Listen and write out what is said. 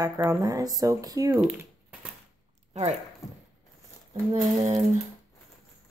Background. That is so cute. All right. And then